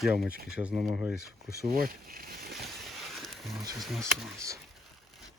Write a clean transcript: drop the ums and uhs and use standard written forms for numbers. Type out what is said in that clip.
Ямочки зараз намагаюсь фокусувати. Зараз на сонце.